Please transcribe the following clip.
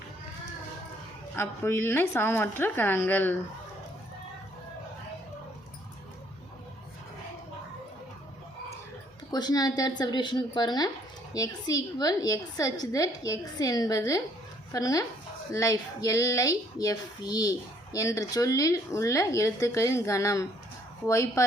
அப்போ இல்லைன்னா சமமற்ற கணங்கள். கொஷின் தேர்ட் சப்டிவிஷனுக்கு பாருங்கள். X equal x such that x என்பது பாருங்கள், லைஃப் LIFE என்ற சொல்லில் உள்ள எழுத்துக்களின் கணம். ஒய்.